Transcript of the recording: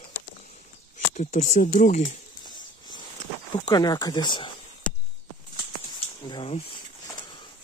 Ще търся други. Тук някъде са. Да.